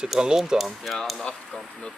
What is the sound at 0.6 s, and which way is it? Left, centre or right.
Speech, centre.